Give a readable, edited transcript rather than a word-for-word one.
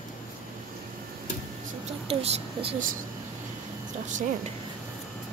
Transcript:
Seems like this is stuff sand.